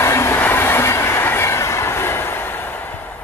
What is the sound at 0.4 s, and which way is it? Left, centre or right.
Train, left.